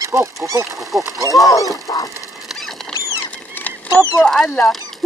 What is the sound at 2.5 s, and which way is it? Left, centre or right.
Rodents, centre.